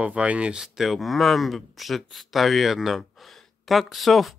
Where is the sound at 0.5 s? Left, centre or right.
Centre.